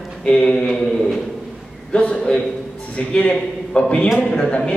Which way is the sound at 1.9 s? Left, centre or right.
Left.